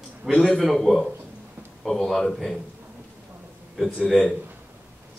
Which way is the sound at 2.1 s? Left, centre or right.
Centre.